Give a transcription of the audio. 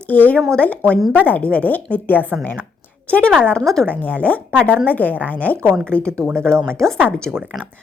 7 മുതൽ 9 അടി വരെ വ്യത്യാസം വേണം. ചെടി വളർന്നു തുടങ്ങിയാൽ പടർന്നു കയറാനായി കോൺക്രീറ്റ് തൂണുകളോ മറ്റോ സ്ഥാപിച്ചു കൊടുക്കണം.